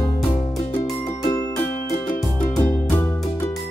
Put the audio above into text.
(no speech)